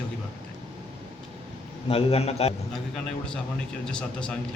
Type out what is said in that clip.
भागात आहे. नागरिकांना काय? नागरिकांना एवढंच आव्हान आहे की जसं आता सांगितलं.